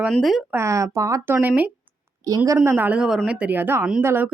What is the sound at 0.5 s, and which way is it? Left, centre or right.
Speech, right.